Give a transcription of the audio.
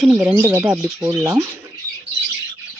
நீங்கள் 2 விதை அப்படி போடலாம்.